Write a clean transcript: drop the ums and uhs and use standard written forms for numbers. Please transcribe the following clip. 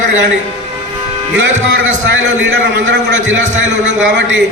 కానీ నియోజకవర్గ స్థాయిలో లీడర్లు అందరం కూడా జిల్లా స్థాయిలో ఉన్నాం కాబట్టి.